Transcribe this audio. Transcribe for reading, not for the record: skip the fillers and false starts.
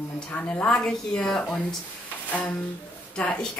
Momentane Lage hier und da ich